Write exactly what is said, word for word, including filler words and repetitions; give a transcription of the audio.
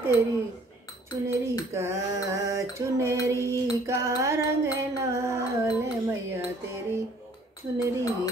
तेरी चुनरी का, चुनरी का रंग लाल मैया तेरी चुनरी।